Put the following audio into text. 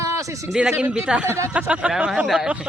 Hindi nag-imbita. Wala naman handa eh.